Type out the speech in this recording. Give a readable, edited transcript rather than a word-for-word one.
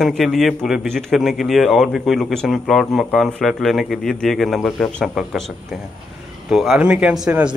के लिए, पूरे विजिट करने के लिए और भी कोई लोकेशन में प्लॉट, मकान, फ्लैट लेने के लिए दिए गए नंबर पर आप संपर्क कर सकते हैं। तो आर्मी कैंप से नज़दीक।